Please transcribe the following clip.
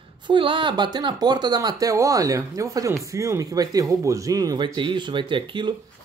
Fui lá, bater na porta da Mattel, olha, eu vou fazer um filme que vai ter robozinho, vai ter isso, vai ter aquilo.